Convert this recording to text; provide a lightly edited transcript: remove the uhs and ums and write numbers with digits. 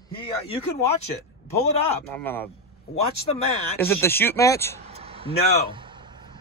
You can watch it. Pull it up. I'm gonna watch the match. Is it the shoot match? No.